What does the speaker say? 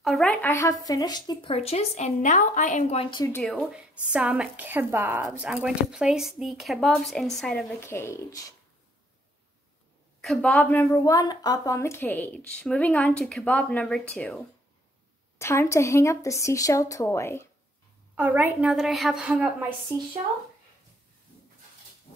Alright, I have finished the perches, and now I am going to do some kebabs. I'm going to place the kebabs inside of the cage. Kebab number one up on the cage. Moving on to kebab number two. Time to hang up the seashell toy. Alright, now that I have hung up my seashell,